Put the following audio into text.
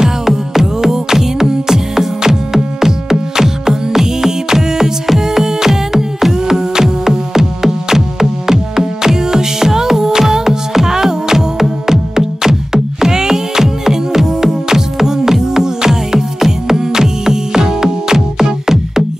Our broken towns, our neighbors hurt and bruised. You show us how old pain and wounds for new life can be.